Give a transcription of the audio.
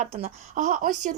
Ага, ось і.